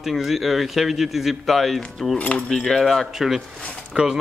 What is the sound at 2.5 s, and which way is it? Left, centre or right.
Speech, centre.